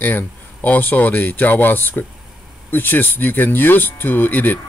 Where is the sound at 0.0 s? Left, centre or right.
Left.